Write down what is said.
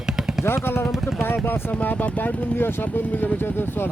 যাক, আল্লাহর রহমতে বাচ্চা মা বাপ ভাই বোন নিয়ে সব মিলেমিশে চলে।